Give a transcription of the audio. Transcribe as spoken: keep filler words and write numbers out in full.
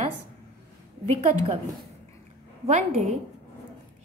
As Vikat Kavi. One day,